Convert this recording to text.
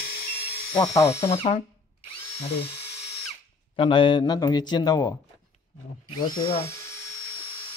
哇靠，这么烫！哪里？刚才那东西溅到我。螺丝啊。